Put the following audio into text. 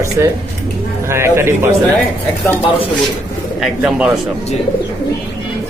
পারছে। হ্যাঁ, একটা ডিম পারছে না? একদম 1200 পড়বে। একদম 1200। জি।